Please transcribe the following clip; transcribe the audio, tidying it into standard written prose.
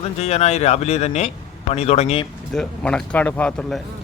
ചെയ്യാനായി രാവിലെ തന്നെ പണി തുടങ്ങി. ഇത് മണക്കാട് ഭാഗത്തുള്ള.